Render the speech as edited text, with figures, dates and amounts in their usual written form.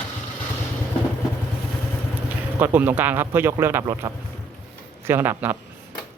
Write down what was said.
กดปุ่มตรงกลางครับเพื่อยกเลิกดับรถครับ เครื่องดับนะครับ